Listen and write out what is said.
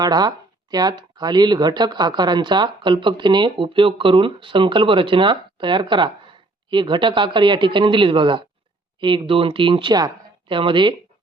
काढा. त्यात खालील घटक आकारांचा कल्पकतेने उपयोग करून संकल्प रचना तयार करा. हे घटक आकार या ठिकाणी दिलेत बघा, 1, 2, 3, 4. त्यामध्ये.